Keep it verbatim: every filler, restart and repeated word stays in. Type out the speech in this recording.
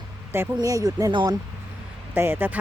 แต่พรุ่งนี้หยุดแน่นอน แต่จะท